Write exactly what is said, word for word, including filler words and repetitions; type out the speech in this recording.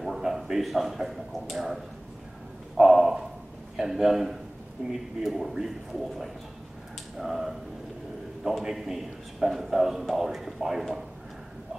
Work on based on technical merit. Uh, and then you need to be able to read the fool things. Uh, don't make me spend a thousand dollars to buy one.